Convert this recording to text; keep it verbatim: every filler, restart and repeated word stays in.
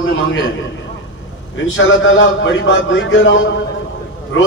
मांगे हैं। इंशाअल्लाह ताला बड़ी बात नहीं कह रहा हूँ।